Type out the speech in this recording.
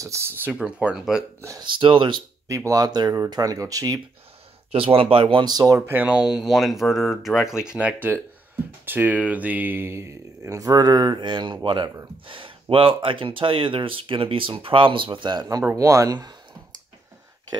It's super important, but still there's people out there who are trying to go cheap, just want to buy one solar panel, one inverter, directly connect it to the inverter and whatever. Well, I can tell you there's going to be some problems with that. Number one, okay,